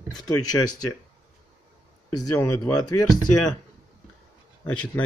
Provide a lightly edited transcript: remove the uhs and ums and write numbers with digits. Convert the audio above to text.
В той части сделаны два отверстия. Значит, на